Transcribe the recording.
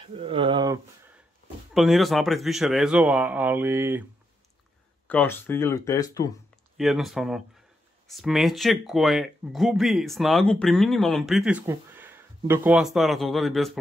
Planirao sam napraviti više rezova, ali kao što ste vidjeli u testu, jednostavno smeće koje gubi snagu pri minimalnom pritisku, dok ova stara to odradi bez problema.